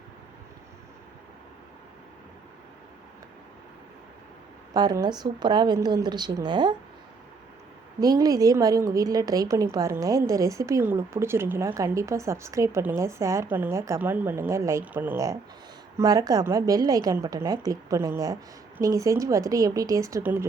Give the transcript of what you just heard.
பாருங்கள், சூப்பராக வெந்து வந்துருச்சுங்க. நீங்களும் இதே மாதிரி உங்கள் வீட்டில் ட்ரை பண்ணி பாருங்கள். இந்த ரெசிபி உங்களுக்கு பிடிச்சிருந்துச்சுன்னா கண்டிப்பாக சப்ஸ்கிரைப் பண்ணுங்கள், ஷேர் பண்ணுங்கள், கமெண்ட் பண்ணுங்கள், லைக் பண்ணுங்கள். மறக்காமல் பெல் ஐக்கான் பட்டனை கிளிக் பண்ணுங்கள். நீங்கள் செஞ்சு பார்த்துட்டு எப்படி டேஸ்ட் இருக்குன்னு.